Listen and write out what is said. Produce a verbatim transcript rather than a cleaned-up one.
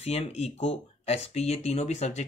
C M, eco, S P, ये तीनों भी सब्जेक्ट।